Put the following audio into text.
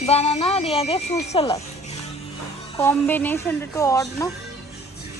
বানানা আর ইয়া দিয়ে ফ্রুট সালাদ, কম্বিনেশনটা একটু অড না?